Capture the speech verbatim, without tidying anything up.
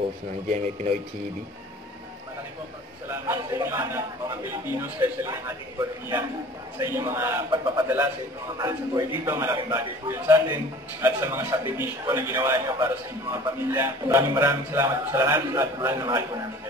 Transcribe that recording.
Host ng G M A Pinoy T V. Malaki po ang pasasalamat sa inyo ng mga Pilipino, especially ng ating ekonomiya, sa inyong mga pagpapadala, sa inyong mga mahal sa buhay dito. Malaking bagay po yun sa atin at sa mga sakripisyo po na ginawa niyo para sa inyong mga pamilya. Maraming maraming salamat po sa lahat at mahal na mahal po namin kayo.